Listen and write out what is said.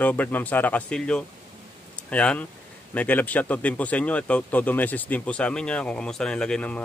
Robert, Ma'am Sara Castillo. Ayan. Mega love shoutout din po sa inyo. Ito, todo message din po sa amin niya kung kamusta na ilagay ng mga